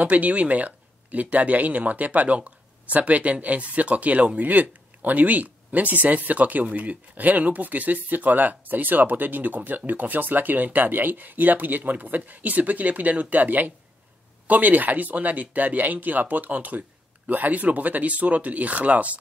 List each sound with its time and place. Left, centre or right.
0.0 s speech: right